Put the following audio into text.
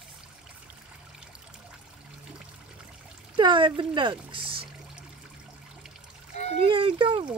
Diving ducks. Yeah, don't.